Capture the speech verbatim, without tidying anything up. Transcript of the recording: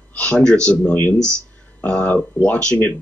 hundreds of millions, uh, watching it.